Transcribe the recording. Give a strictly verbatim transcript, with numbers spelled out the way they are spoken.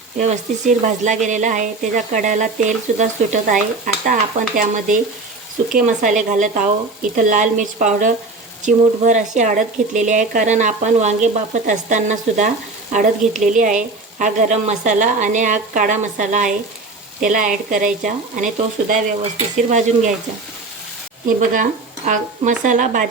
व्यवस्थितशीर भाजला गेलेला आहे. त्याच्या कडाला तेलसुद्धा सुटत आहे. आता आपण त्यामध्ये सुके मसाले घालत आहोत. इथं लाल मिर्च पावडर चिमूटभर अशी हळद घेतलेली आहे, कारण आपण वांगे बाफत असताना सुद्धा हळद घेतलेली आहे. हा गरम मसाला आणि हा काळा मसाला आहे, त्याला ॲड करायचा आणि तो सुद्धा व्यवस्थितशीर भाजून घ्यायचा. हे बघा, मसाला भाज.